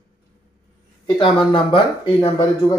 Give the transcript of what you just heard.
এটা আমার নাম্বার, এই নাম্বারে যোগাযোগ।